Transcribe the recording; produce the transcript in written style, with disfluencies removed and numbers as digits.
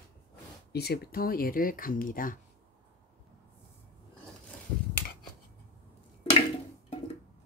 이제부터 얘를 갑니다.